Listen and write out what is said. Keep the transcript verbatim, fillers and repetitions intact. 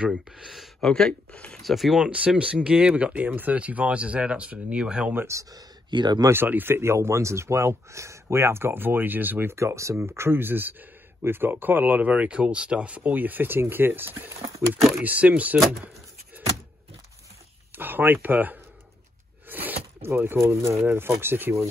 Room. Okay, so if you want Simpson gear, we've got the M thirty visors there. That's for the newer helmets. You know, most likely fit the old ones as well. We have got Voyagers, we've got some cruisers, we've got quite a lot of very cool stuff. All your fitting kits. We've got your Simpson Hyper, what do they call them? No, they're the Fog City ones.